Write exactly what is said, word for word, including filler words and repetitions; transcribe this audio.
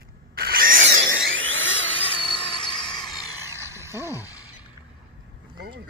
Oh. Moving.